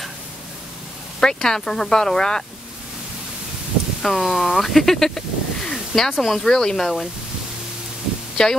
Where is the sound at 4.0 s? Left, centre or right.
Centre.